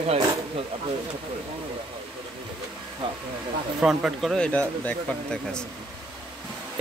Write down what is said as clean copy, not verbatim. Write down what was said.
Front part করো, এটা back part দেখাচ্ছে।